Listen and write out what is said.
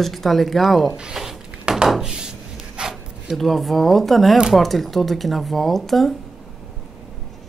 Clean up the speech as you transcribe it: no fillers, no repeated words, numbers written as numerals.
Que tá legal, ó. Eu dou a volta, né? Eu corto ele todo aqui na volta.